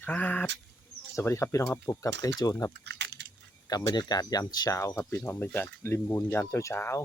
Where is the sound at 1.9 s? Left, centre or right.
Left.